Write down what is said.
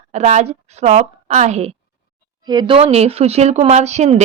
राज श्रॉफ आहे. हे दोन्ही सुशीलकुमार शिंदे.